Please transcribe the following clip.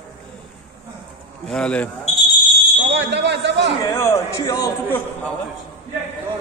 Bəli. Davay, davay, davay. 2, 2, 6, 4.